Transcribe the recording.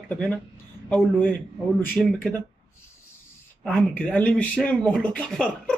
المكتب هنا، أقول له إيه؟ أقول له شم كده، اعمل كده، قال لي مش شام، أقول له اطلع بره.